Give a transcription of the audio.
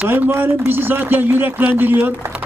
Sayın Valim bizi zaten yüreklendiriyor.